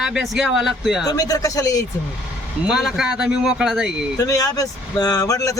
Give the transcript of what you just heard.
अभ्यास घ्यावा लागतो या. तुम्ही तर कशाला यायचं मग? मला काय आता, मी मोकळा जाईल. तुम्ही अभ्यास वडिलाचा.